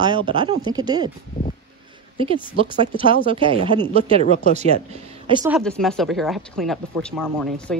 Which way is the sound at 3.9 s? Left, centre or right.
Left.